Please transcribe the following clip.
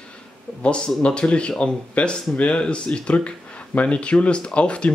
Was natürlich am besten wäre, ist, ich drücke meine Cuelist auf die